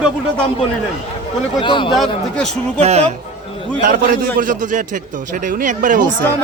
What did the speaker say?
উল্টা দাম বলি নাই, তাহলে কইতাম যার থেকে শুরু করতাম। তারপরে দুই পর্যন্ত যে ঠেকতো, সেটাই উনি একবারে বলছে।